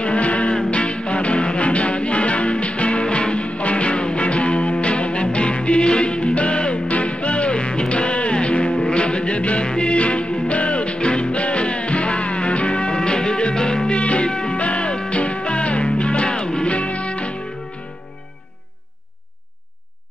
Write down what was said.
(no speech)